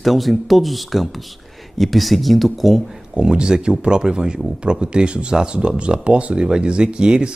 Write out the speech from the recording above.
Em todos os campos e perseguindo com, como diz aqui o próprio trecho dos Atos dos Apóstolos, ele vai dizer que eles